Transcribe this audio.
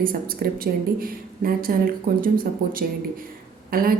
Subscribe చేయండి, నా ఛానల్కి కొంచెం సపోర్ట్ చేయండి. అలాగే.